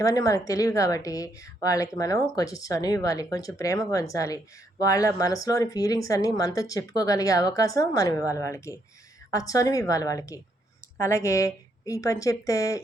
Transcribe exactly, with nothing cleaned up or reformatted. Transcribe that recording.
ఇవన్నీ మనకు తెలియవు కాబట్టి వాళ్ళకి మనం కొంచెం చనువు ఇవ్వాలి, కొంచెం ప్రేమ పంచాలి. వాళ్ళ మనసులోని ఫీలింగ్స్ అన్నీ మనతో చెప్పుకోగలిగే అవకాశం మనం ఇవ్వాలి వాళ్ళకి. ఆ చనువు ఇవ్వాలి వాళ్ళకి. అలాగే ఈ పని చెప్తే.